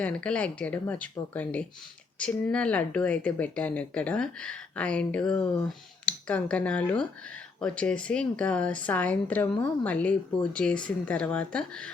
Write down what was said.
కనుక లైక్ చేయడం మర్చిపోకండి. చిన్న లడ్డు అయితే పెట్టాను ఇక్కడ. అండ్ కంకణాలు వచ్చేసి ఇంకా సాయంత్రము మళ్ళీ పూజ చేసిన తర్వాత.